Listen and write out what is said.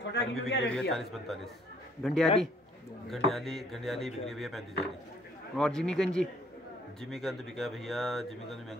अरबी बिक रही है 40-45। गंडियाली? गंडियाली बिक रही है भैया 35-40। और जिमीकंद जी? जिमीकंद बिका भैया, जिमीकंद।